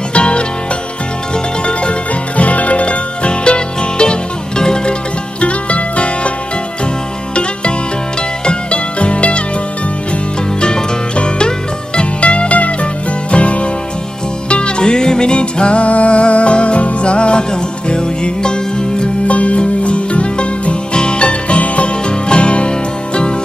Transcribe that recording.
Too many times I don't tell you.